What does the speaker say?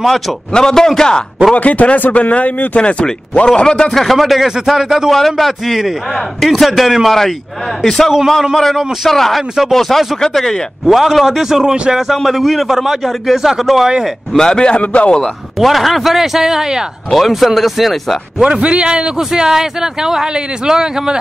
Farmaajo. Nabadoonka. War waa kii tanaasul badnaay, miyuu tanaasulay? War waxba dadka kama dhegaysataan, dad waalan baa tihiine. Inta Dani maray isagu maanu maraynoo musharaxayn mise Boosaasu ka degaya? Waaqlo haddiisan run sheegasan madawiine Farmaajo Hargeysaha ka dhowaayahe. Ma Abiy Axmed baa wada? War xan fareeshaan idin hayaa. Oo imsaad naga siinaysaa? War firi aan idinku sii ahay, sanadkan waxaa la yidhi sloganka.